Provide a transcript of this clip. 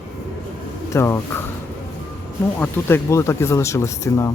Так. Ну, а тут як були, так і залишилась ціна.